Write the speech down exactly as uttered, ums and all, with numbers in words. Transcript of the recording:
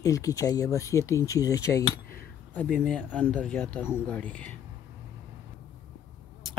इल्की चाहिए, बस ये तीन चीज़ें चाहिए। अभी मैं अंदर जाता हूँ गाड़ी के।